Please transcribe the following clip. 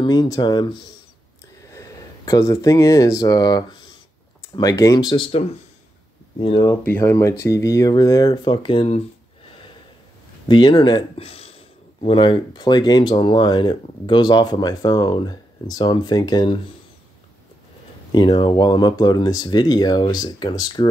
Meantime, because the thing is, my game system, you know, behind my TV over there, fucking the internet, when I play games online, it goes off of my phone. And so I'm thinking, you know, while I'm uploading this video, is it going to screw